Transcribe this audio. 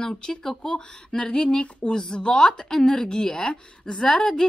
Naučiti, kako narediti nek vzvod energije zaradi.